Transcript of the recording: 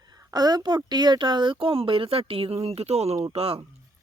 അത് പൊട്ടി കേട്ടോ, അത് കൊമ്പയിൽ തട്ടിയിരുന്നു എനിക്ക് തോന്നുന്നു കേട്ടോ.